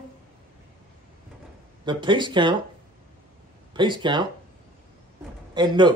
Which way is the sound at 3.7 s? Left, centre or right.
Centre.